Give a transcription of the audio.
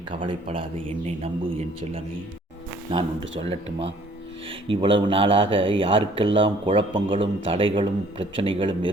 கவலைப்படாதே, என்னை நம்பு என் செல்லமே. நான் ஒன்று சொல்லட்டுமா? இவ்வளவு நாளாக யாருக்கெல்லாம் குழப்பங்களும் தடைகளும் பிரச்சனைகளும்.